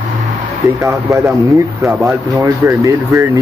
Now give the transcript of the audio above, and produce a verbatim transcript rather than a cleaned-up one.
Tem carro que vai dar muito trabalho, principalmente vermelho, verniz.